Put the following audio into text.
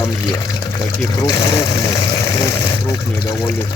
Там є. Такі крупні, доволі.